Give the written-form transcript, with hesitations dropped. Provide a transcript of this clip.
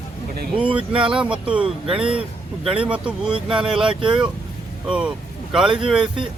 ಭೂ ವಿಜ್ಞಾನ ಮತ್ತು ಗಣಿ ಮತ್ತು ಭೂವಿಜ್ಞಾನ ಇಲಾಖೆಯು ಕಾಳಜಿ ವಹಿಸಿ.